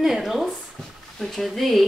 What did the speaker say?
Knittles, which are these.